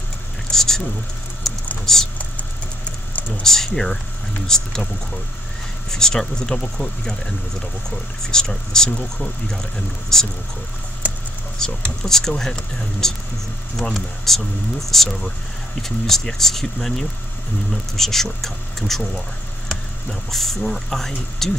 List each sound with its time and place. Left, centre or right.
0.5 s speech: centre
1.9 s speech: centre
3.1 s a sound: left
3.4 s speech: centre
5.9 s speech: centre
11.5 s speech: centre
20.1 s speech: centre